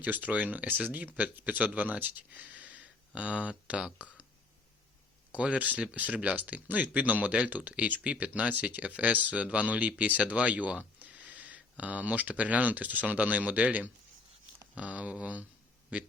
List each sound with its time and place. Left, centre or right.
0.0 s speech: right
5.4 s speech: right